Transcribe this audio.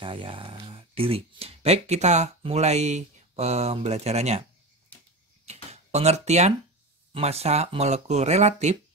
Diri. Baik, kita mulai pembelajarannya. Pengertian massa molekul relatif.